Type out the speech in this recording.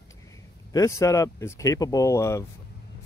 This setup is capable of